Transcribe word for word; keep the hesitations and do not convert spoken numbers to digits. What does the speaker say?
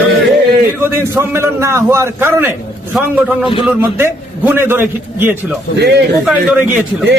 দীর্ঘদিন সম্মেলন না হওয়ার কারণে সংগঠনগুলোর মধ্যে গুণে ধরে গিয়েছিল, পোকায় ধরে গিয়েছিল।